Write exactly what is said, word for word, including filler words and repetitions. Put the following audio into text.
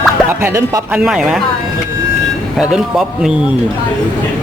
อ่ะ Paddle Pop อันใหม่ไหม Paddle Pop นี่